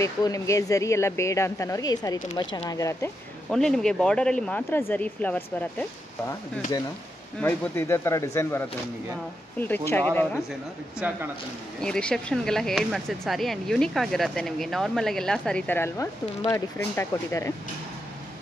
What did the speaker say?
ಬೇಕು ನಿಮಗೆ ಝರಿ ಎಲ್ಲ ಬೇಡ ಅಂತನೋರಿಗೆ ಈ ಸಾರಿ ತುಂಬ ಚೆನ್ನಾಗಿರುತ್ತೆ. ಓನ್ಲಿ ನಿಮಗೆ ಬಾರ್ಡರಲ್ಲಿ ಮಾತ್ರ ಝರಿ ಫ್ಲವರ್ಸ್ ಬರುತ್ತೆ. ಡಿಸೈನ್ ಮೈ ಪೂರ್ತಿ ಇದೇ ತರ ಡಿಸೈನ್ ಬರುತ್ತೆ ನಿಮಗೆ. ಫುಲ್ ರಿಚ್ ಆಗಿದೆ. ಡಿಸೈನ್ ರಿಚ್ ಆಗಿ ಕಾಣುತ್ತೆ ನಿಮಗೆ. ಈ ರಿಸೆಪ್ಷನ್ಗೆಲ್ಲ ಹೇಳಿ ಮಾಡಿಸಿದ ಸಾರಿ ಆ್ಯಂಡ್ ಯೂನಿಕ್ ಆಗಿರುತ್ತೆ ನಿಮಗೆ. ನಾರ್ಮಲಾಗಿ ಎಲ್ಲ ಸಾರಿ ಥರ ಅಲ್ವಾ, ತುಂಬ ಡಿಫ್ರೆಂಟಾಗಿ ಕೊಟ್ಟಿದ್ದಾರೆ.